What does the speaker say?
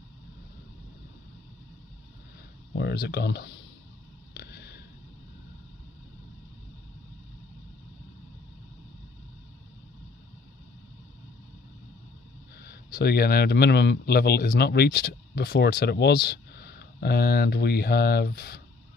Where is it gone? So yeah, now the minimum level is not reached. Before it said it was. And we have